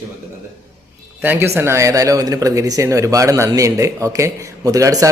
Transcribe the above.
വെക്കുന്നത്. Thank you സന. ഏതായാലും ഇതിന് പ്രതികരിച്ചതിന് ഒരുപാട് നന്ദിയുണ്ട്. Okay, Muthukad sir.